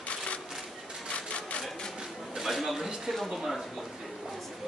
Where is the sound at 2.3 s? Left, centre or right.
Centre.